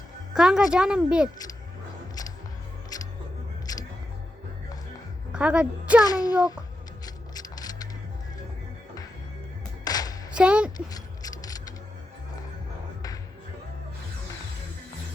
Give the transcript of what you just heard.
Kanka canım bir. Kanka canın yok. Senin.